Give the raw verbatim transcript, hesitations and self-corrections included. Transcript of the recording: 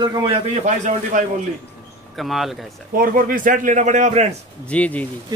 कम हो जाती है, five seventy five only. कमाल का है sir. Four four piece set लेना पड़ेगा फ्रेंड्स। जी जी जी।